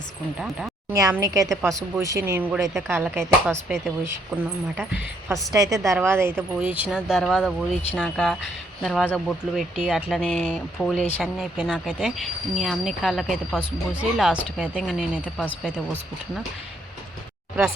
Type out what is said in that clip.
చేసుకుంటా. యామినికి అయితే పసుపు పూసి నేను కూడా అయితే కాళ్ళకైతే పసుపు అయితే పూసుకున్నాను అనమాట. ఫస్ట్ అయితే దర్వాజా అయితే పూజించిన, దర్వాజా పూజించినాక దర్వాజా బొట్లు పెట్టి అట్లనే పూలు వేసి అన్నీ అయిపోయినాకైతే యామిని కాళ్ళకైతే పసుపు పూసి లాస్ట్కి అయితే ఇంకా నేనైతే పసుపు అయితే పూసుకుంటున్నా.